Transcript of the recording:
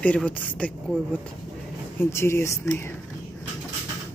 Теперь вот с такой вот интересной.